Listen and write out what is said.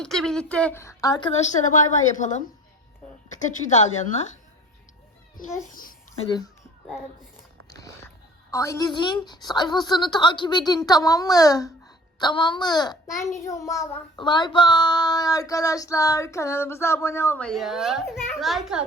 Birlikte arkadaşlara bay bay yapalım. Pikachu'yu da al yanına. Hadi. Ayliz'in sayfasını takip edin, tamam mı? Tamam mı? Ben de baba. Bay bay arkadaşlar. Kanalımıza abone olmayı, like.